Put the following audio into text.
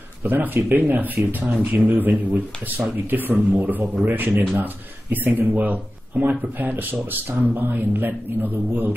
But then after you've been there a few times, you move into a slightly different mode of operation in that you're thinking, well, am I prepared to sort of stand by and let the world